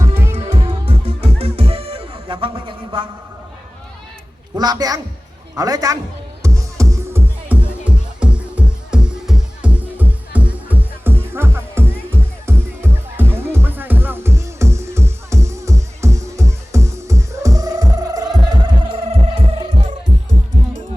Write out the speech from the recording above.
อยากฟังเพลงอย่างอีกบ้าง กุหลาบแดง เอาเลยจัน เอาไม่ใช่กันหรอก